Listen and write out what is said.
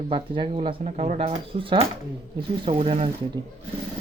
বাড়তি জায়গাগুলো আছে না, কাপড় আবার সুসা, এই সুসা উঠে না আর কি এটি।